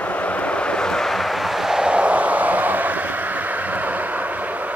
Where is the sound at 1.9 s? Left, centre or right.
Right.